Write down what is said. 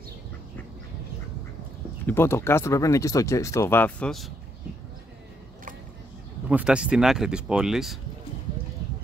Λοιπόν, το κάστρο πρέπει να είναι εκεί στο βάθος. Έχουμε φτάσει στην άκρη της πόλης.